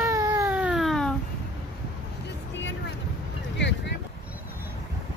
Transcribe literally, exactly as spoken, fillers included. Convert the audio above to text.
Wow. Just stand around the Here,